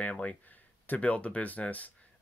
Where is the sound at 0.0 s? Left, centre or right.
Left.